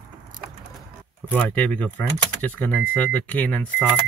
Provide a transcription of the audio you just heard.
Right, there we go, friends. Just going to insert the key in and start